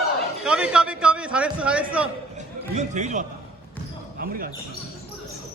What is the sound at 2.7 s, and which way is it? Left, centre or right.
Speech, right.